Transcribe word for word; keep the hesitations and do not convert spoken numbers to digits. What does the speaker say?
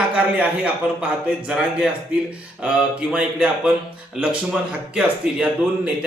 आकारली आहे. आपण पाहतोय जरांगे असतील किंवा इकडे आपण लक्ष्मण हाके असतील, या दोन नेत्या.